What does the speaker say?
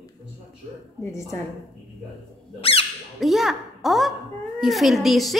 Digital. Yeah. Oh, you feel dizzy?